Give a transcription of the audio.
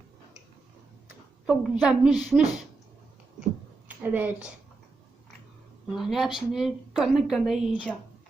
Çok güzel mis mis. Evet. Bunların hepsini göme göme yiyeceğim.